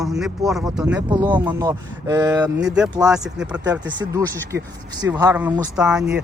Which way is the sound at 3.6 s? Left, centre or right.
Centre.